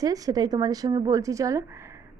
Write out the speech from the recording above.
সেটাই তোমাদের সঙ্গে বলছি, চলো।